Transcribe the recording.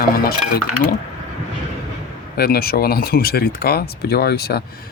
Нашу рідину. Видно, що вона дуже рідка. Сподіваюся,